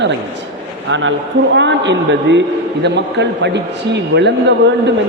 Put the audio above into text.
இறங்கிச்சு. ஆனால் குர்ஆன் என்பது இதை மக்கள் படித்து விளங்க வேண்டும்.